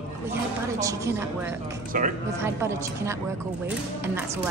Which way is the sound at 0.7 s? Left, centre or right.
Centre.